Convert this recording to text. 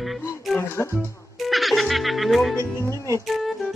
Hindi naman ganyan yun eh.